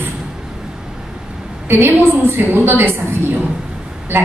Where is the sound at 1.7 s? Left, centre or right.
Right.